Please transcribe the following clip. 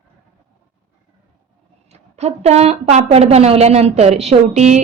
फक्त पापड बनवल्यानंतर शेवटी.